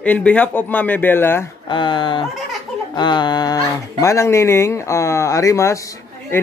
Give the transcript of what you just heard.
In behalf of Mami Bella, Manang Nining, Arimas, in